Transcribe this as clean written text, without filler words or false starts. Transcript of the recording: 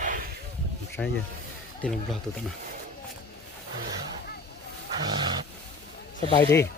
Saib tij laug Nplog tus tom no. ສະບາຍດີ.